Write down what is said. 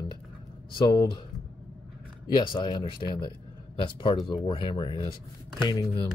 Sold. Yes, I understand that that's part of the Warhammer is painting them.